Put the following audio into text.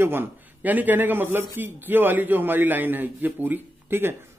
1, यानी कहने का मतलब कि ये वाली जो हमारी लाइन है ये पूरी, ठीक है,